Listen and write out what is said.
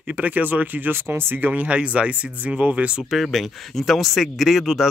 E para que as orquídeas consigam enraizar e se desenvolver super bem. Então, o segredo das